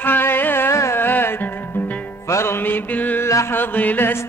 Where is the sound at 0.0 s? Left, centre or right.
Left.